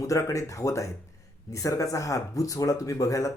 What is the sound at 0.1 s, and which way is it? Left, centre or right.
Speech, left.